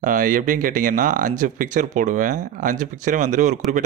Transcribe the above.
எப்படின்னு கேட்டிங்கன்னா 5 பிக்சர் போடுவேன். 5 பிக்சரும் வந்துட்டு ஒரு குறிப்பிட்ட